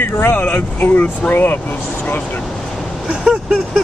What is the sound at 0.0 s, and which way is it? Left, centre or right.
Speech, left.